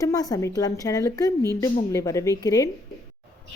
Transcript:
இஷ்டமாக சமைக்கலாம் சேனலுக்கு மீண்டும் உங்களை வரவேற்கிறேன்.